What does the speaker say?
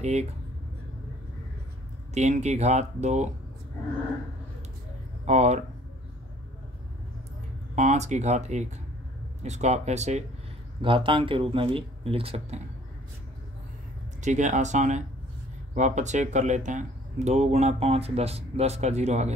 1, 3 की घात 2 और 5 की घात 1। इसको आप ऐसे घातांक के रूप में भी लिख सकते हैं। ठीक है, आसान है। वापस चेक कर लेते हैं। 2 गुणा 5 10, 10 का 0 आ गया।